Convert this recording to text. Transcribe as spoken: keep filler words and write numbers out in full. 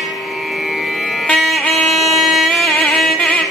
(no speech)